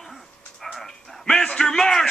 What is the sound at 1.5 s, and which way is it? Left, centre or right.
Speech, centre.